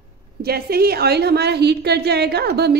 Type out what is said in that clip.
जैसे ही ऑयल हमारा हीट कर जाएगा, अब हम